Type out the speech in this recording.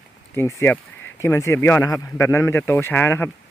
กิ่งเสียบที่มันเสียบยอดนะครับ แบบนั้นมันจะโตช้านะครับ